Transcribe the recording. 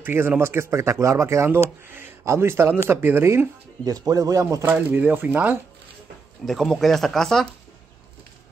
Fíjense nomás qué espectacular va quedando. Ando instalando esta piedrín. Después les voy a mostrar el video final de cómo queda esta casa.